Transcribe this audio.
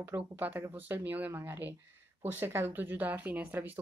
Preoccupata che fosse il mio, che magari fosse caduto giù dalla finestra, visto.